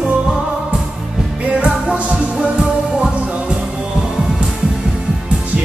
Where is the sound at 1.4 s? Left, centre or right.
Right.